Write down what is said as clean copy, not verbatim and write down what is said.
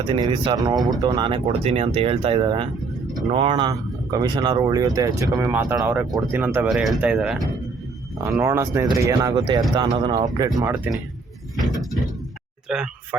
ಇರಿ ಸರ್, ನೋಡ್ಬಿಟ್ಟು ನಾನೇ ಕೊಡ್ತೀನಿ ಅಂತ ಹೇಳ್ತಾ ಇದ್ದಾರೆ. ನೋಡೋಣ, ಕಮಿಷನರು ಉಳಿಯುತ್ತೆ, ಹೆಚ್ಚು ಕಮ್ಮಿ ಮಾತಾಡಿ ಅವರೇ ಕೊಡ್ತೀನಂತ ಬೇರೆ ಹೇಳ್ತಾ ಇದ್ದಾರೆ. ನೋಡೋಣ ಸ್ನೇಹಿತರೆ, ಏನಾಗುತ್ತೆ ಎತ್ತ ಅನ್ನೋದನ್ನು ಅಪ್ಡೇಟ್ ಮಾಡ್ತೀನಿ ಸ್ನೇಹಿತರೆ.